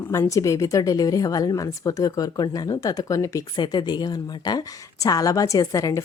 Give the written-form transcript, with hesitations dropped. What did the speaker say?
మంచి బేబీతో డెలివరీ అవ్వాలని మనస్ఫూర్తిగా కోరుకుంటున్నాను. తర్వాత కొన్ని పిక్స్ అయితే దిగామన్నమాట. చాలా బాగా చేశారండి.